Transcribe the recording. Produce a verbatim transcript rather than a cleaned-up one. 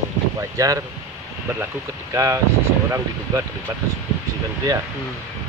Wajar berlaku ketika seseorang diduga terlibat kasus korupsi kan gitu ya. Hmm.